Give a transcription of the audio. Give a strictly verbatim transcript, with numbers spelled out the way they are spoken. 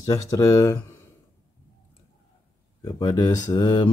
Sejahtera kepada semua.